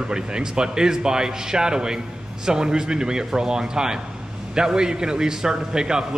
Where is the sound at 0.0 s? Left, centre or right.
Right.